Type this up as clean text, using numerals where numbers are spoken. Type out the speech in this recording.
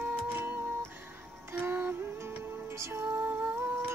誕生。